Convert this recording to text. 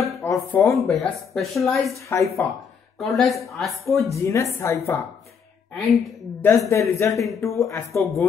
Or formed by a specialized hypha called as ascogenous hypha, and thus they result into ascogonium.